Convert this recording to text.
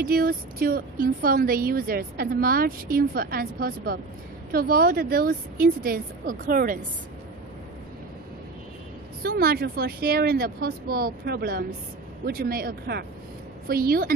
Videos to inform the users as much info as possible to avoid those incidents occurrence. So much for sharing the possible problems which may occur. For you.